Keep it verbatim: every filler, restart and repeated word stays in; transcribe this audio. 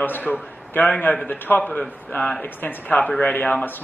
Ossicle, going over the top of uh, extensor carpi radialis.